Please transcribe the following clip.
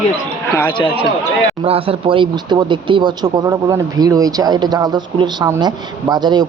আচ্ছা আচ্ছা। আমরা আসার পরেই দেখতেই পাচ্ছ কতটা পরিমাণে ভিড় হয়েছে। আর এটা ঝালদা স্কুলের সামনে বাজারে।